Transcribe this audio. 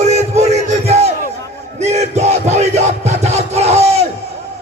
মুরিদকে নির্দোষভাবে যে অত্যাচার করা হয়।